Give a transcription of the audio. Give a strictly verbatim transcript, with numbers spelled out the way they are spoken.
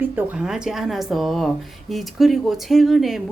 빛도 강하지 않아서 이 그리고 최근에.